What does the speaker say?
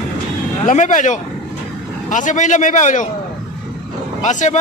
लम्मे पै जाओ आसिफ भाई, लम्मे पै जाओ आसिफ।